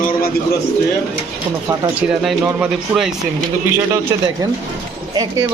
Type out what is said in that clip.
নরমাদি পুরো সেম। কোনো ফাটা ছিঁড়া নাই, নর্মাদি পুরাই সেম। কিন্তু বিষয়টা হচ্ছে দেখেন, একেবারে।